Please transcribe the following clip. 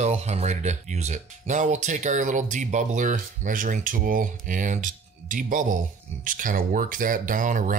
I'm ready to use it. Now we'll take our little debubbler measuring tool and debubble. And just kind of work that down